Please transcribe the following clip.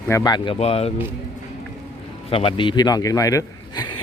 แม่บ้านก็บ่ สวัสดีพี่น้องจังหน่อยเด้อ